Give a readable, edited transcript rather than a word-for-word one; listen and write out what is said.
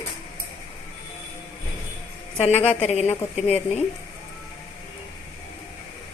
సన్నగా తరిగిన కొత్తిమీరని.